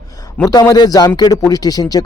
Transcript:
मृतामध्ये Jamkhed police स्टेशनचे.